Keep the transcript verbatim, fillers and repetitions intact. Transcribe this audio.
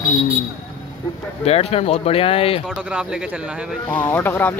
Batsman बहुत बढ़िया है ये। ऑटोग्राफ लेके चलना है भाई। हाँ ऑटोग्राफ।